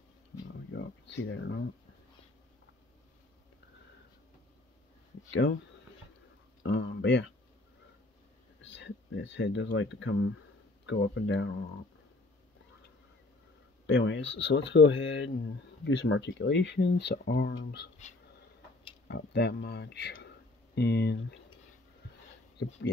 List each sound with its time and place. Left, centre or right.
0.7 s a sound: left
5.3 s speech: left
6.6 s speech: left
8.6 s speech: left
13.8 s speech: left
19.0 s speech: left